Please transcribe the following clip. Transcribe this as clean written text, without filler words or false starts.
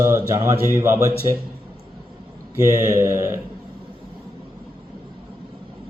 જાણવા જેવી બાબત છે કે.